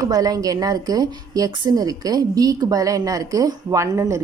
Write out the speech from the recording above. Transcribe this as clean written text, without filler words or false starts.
பதிலாக இங்கே என்ன இருக்குது? எக்ஸ்ன்னு இருக்குது. பிக்கு பதிலாக என்ன இருக்குது? ஒன்னுன்னு.